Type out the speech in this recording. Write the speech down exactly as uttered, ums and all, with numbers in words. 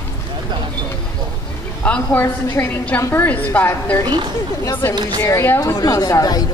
On course and training jumper is five thirty, Lisa Ruggiero with Mozart.